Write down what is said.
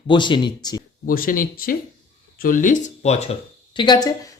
বসিয়ে নিচ্ছি 40 বছর, ঠিক আছে।